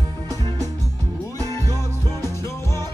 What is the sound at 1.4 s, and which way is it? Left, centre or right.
Music, left.